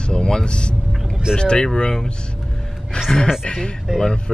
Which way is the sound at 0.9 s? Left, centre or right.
Centre.